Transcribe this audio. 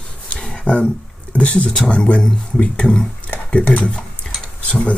This is a time when we can get rid of some of